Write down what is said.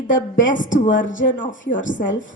The best version of yourself.